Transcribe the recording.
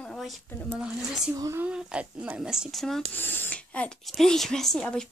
Aber ich bin immer noch in der Messi-Wohnung, in meinem Messi-Zimmer. Ich bin nicht Messi, aber ich